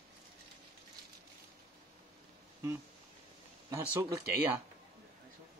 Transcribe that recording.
Ừ. Nó hết suốt đứt chỉ hả?